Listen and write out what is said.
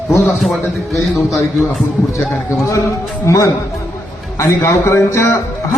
रोज असं वाटायचं की कधी 9 तारीख आपण पुढच्या कार्यक्रमात. मन आणि गावकऱ्यांच्या.